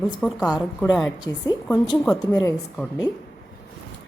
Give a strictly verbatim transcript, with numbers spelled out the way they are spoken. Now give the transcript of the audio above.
Spoon కారం కూడా add చేసి కొంచెం కొత్తిమీర వేసుకోండి.